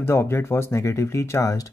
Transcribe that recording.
If the object was negatively charged,